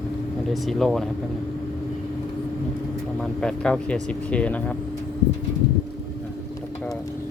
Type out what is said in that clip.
ไม่ได้ zero นะครับแป๊บนึง ประมาณ 8 9K 10K นะครับ แล้วก็